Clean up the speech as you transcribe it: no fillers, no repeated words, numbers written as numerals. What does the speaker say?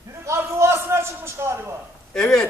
Biri kar duasına çıkmış galiba. Evet.